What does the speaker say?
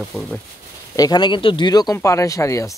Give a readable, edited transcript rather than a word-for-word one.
পড়বে। এখানে কিন্তু দুই রকম পাড়ের শাড়ি আছে।